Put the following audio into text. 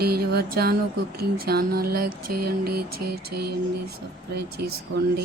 Your Janu cooking channel like చేయండి, share చేయండి, subscribe చేసుకోండి.